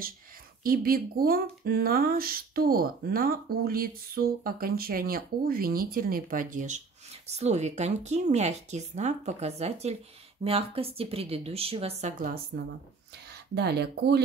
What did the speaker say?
И бегом на что? На улицу. Окончание У, винительный падеж. В слове коньки мягкий знак, показатель мягкости предыдущего согласного. Далее. Коля.